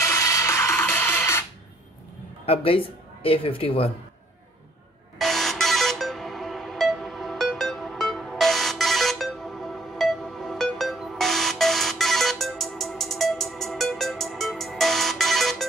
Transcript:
अब guys A51।